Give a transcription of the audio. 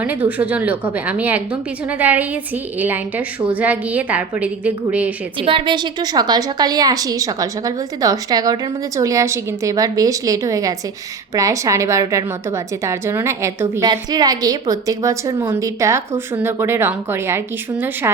মানে 200 জন লোক হবে। আমি একদম পিছনে দাঁড়িয়েছি, এই লাইনটা সোজা গিয়ে তারপর এদিক দিয়ে ঘুরে এসেছি। এবার বেশ একটু সকাল সকালই আসি, সকাল সকাল বলতে 10টা 11টার মধ্যে চলে আসি, কিন্তু এবার বেশ লেট হয়ে গেছে, প্রায় 12:30টার মতো বাজে, তার জন্য না এত ভিড়। রাত্রির আগে প্রত্যেক বছর মন্দিরটা খুব সুন্দর করে রং করে, আর কি সুন্দর।